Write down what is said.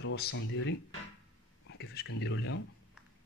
الكرواسون ديالي كيفاش كنديروا ليها.